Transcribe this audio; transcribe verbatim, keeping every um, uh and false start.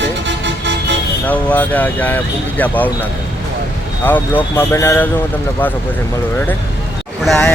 નવ વાગે આજે અહીંયા પૂગી ગયા ભાવનગર. આવો બ્લોકમાં બન્યા રહેજો, હું તમને પાછો પછી મળું. રેડી? આપણે.